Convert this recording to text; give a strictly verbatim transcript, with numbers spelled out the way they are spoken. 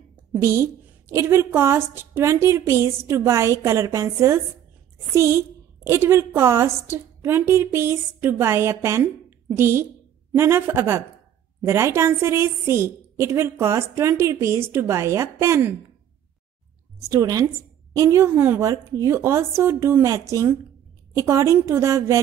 B. It will cost twenty rupees to buy color pencils. C. It will cost twenty rupees to buy a pen. D. None of above. The right answer is C. It will cost twenty rupees to buy a pen. Students, in your homework, you also do matching according to the value.